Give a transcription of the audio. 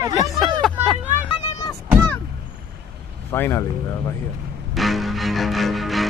Finally, we're over here.